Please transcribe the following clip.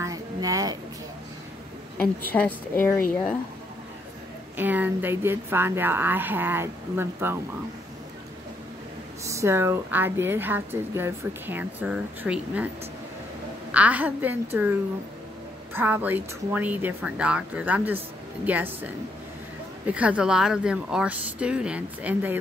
Neck and chest area, and they did find out I had lymphoma. So I did have to go for cancer treatment. I have been through probably 20 different doctors. I'm just guessing, because a lot of them are students and they